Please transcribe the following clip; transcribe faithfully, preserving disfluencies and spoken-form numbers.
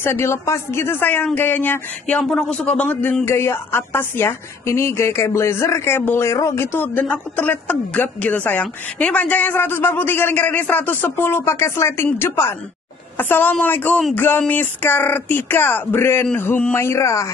Bisa dilepas gitu sayang gayanya. Ya ampun, aku suka banget dengan gaya atas ya. Ini gaya kayak blazer, kayak bolero gitu, dan aku terlihat tegap gitu sayang. Ini panjangnya seratus empat puluh tiga, lingkaran ini seratus sepuluh, pakai sleting depan. Assalamualaikum, gamis Kartika brand Humairah.